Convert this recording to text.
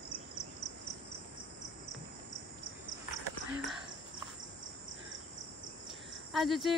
आज चाहिँ।